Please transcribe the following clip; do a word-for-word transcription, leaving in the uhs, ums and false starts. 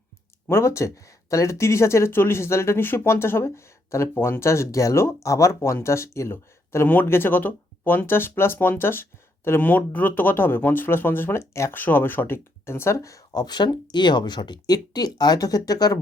মনে পড়ছে? তাহলে এটা তিরিশ আছে, এটা চল্লিশ আছে, তাহলে এটা নিশ্চয়ই পঞ্চাশ হবে। তাহলে পঞ্চাশ গেল, আবার পঞ্চাশ এলো, তাহলে মোট গেছে কত? পঞ্চাশ প্লাস পঞ্চাশ, তাহলে মোট দূরত্ব কত হবে? পঞ্চাশ প্লাস পঞ্চাশ মানে একশো হবে সঠিক answer, option A হবে সঠিক। একটি আয়তক্ষেত্রাকার।